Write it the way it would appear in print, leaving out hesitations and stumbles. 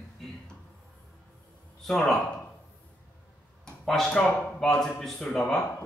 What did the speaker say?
Sonra başqa vacib düstur da var.